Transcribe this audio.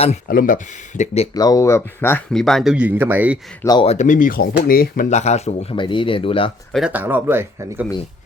อารมณ์แบบเด็กๆเราแบบนะมีบ้านเจ้าหญิงสมัย เราอาจจะไม่มีของพวกนี้มันราคาสูงสมัยนี้เนี่ยดูแล้วเฮ้ยหน้าต่างรอบด้วย อันนี้ก็มี